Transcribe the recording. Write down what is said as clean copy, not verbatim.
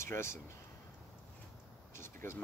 Stressing. Just because